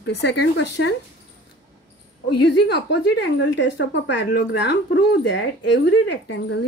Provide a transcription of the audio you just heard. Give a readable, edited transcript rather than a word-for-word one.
Okay, second question. Using opposite angle test of a parallelogram, prove that every rectangle.